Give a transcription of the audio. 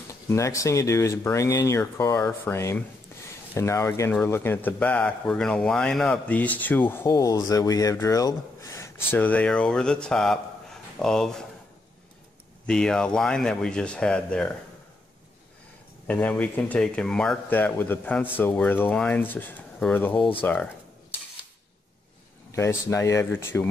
Next thing you do is bring in your car frame, and now again we're looking at the back. We're going to line up these two holes that we have drilled so they are over the top of the line that we just had there. And then we can take and mark that with a pencil where the lines or the holes are. Okay, so now you have your two